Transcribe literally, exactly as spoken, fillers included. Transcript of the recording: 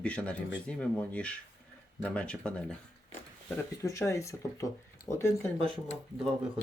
Більше енергії ми знімемо, ніж на менших панелях. Зараз підключається, тобто один день бачимо два виходи.